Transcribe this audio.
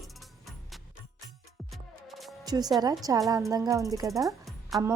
చూసారా, చాలా అందంగా ఉంది కదా. అమ్మ.